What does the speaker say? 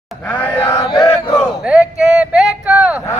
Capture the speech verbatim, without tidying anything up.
ಬೇಕೇ ಬೇಕು.